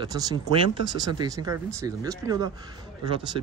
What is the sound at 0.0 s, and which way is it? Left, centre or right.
Speech, centre.